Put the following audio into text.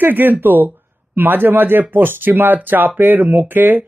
কিন্তু মাঝে মাঝে পশ্চিমা চাপের মুখে।